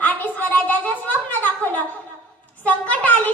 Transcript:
आणि स्वराज्याचे स्वप्न दाखवलं. संकट आली.